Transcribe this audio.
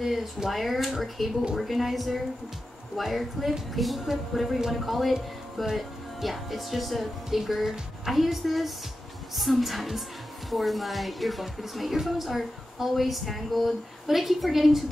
This wire or cable organizer, wire clip, cable clip, whatever you want to call it. But yeah, it's just a digger. I use this sometimes for my earphones because my earphones are always tangled, but I keep forgetting to